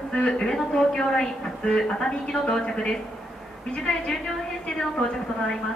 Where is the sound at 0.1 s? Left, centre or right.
Centre.